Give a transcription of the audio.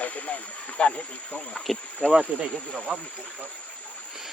ไปเป็นไม่การเฮ็ดอีกตรงแต่ว่าสิได้เฮ็ดอยู่ดอกว่ามันสูงครับ